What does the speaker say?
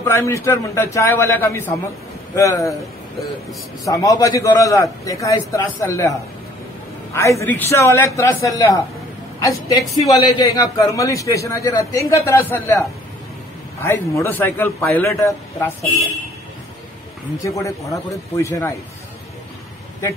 Prime minister म्हणटा चायवाल्याक आमी सांबाळपाची गरज आहा, तेका आयज त्रास जाल्ले आहा. आयज रिक्षावाल्याक त्रास जाल्ले आहा. आयज टॅक्सीवाले जे हिंगा करमली स्टेशनाचेर आहा तेंकां त्रास जाल्ले आहा. आयज मोटरसायकल पायलटाक त्रास जाल्ले आहा. हेंचे कडेन कोणा कडेन पयशे ना आयज. ते.